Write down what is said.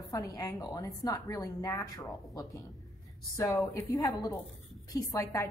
Funny angle, and it's not really natural looking. So if you have a little piece like that,